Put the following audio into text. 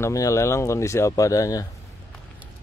Namanya lelang kondisi apa adanya.